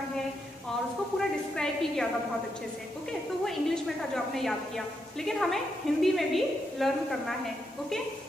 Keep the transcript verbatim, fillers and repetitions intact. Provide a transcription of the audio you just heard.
है और उसको पूरा डिस्क्राइब भी किया था बहुत अच्छे से। ओके, तो वो इंग्लिश में था जो आपने याद किया, लेकिन हमें हिंदी में भी लर्न करना है। ओके।